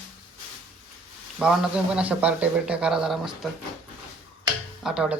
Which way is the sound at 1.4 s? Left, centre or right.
Centre.